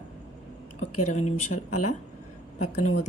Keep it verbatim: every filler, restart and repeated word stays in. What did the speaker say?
ఒక ఇరవై నిమిషాలు అలా పక్కన వదిలి.